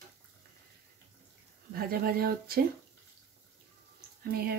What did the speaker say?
ভাজা ভাজা হচ্ছে। আমি এখানে।